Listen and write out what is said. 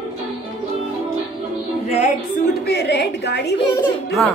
Red suit पे red गाड़ी में। हाँ।